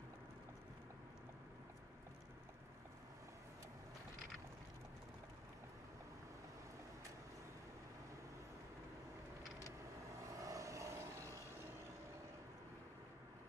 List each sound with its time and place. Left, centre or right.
10.3 s vehicle: right